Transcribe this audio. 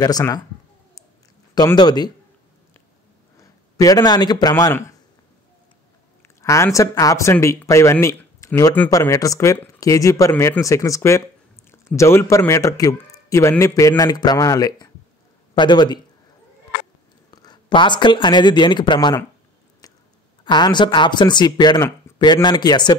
ఘర్షణ. తొమ్మిదవది, పీడనానికి ప్రమాణం. Answer option D పైవన్నీ. Newton per metre square, kg per metre second square, joule per metre cube ఇవన్నీ పీడనానికి ప్రమాణాలే. పదవది, pascal అనేది దేనికి ప్రమాణం? Answer option C పీడనం. పీడనానికి ఎస్ఐ.